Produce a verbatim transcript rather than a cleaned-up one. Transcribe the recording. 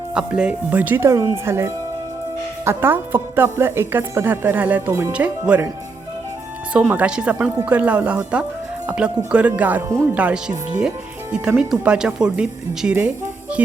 आपले भजी तळून झालेत. आता फक्त आपलं एकच पदार्थ राहिला आहे, तो म्हणजे वरण. सो मगाशीच आपण कुकर लावला होता. आपला कुकर गार होऊन डाळ शिजली आहे. इथं मी तुपाच्या फोडणीत जिरे,